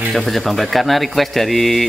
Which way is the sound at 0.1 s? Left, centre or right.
Centre.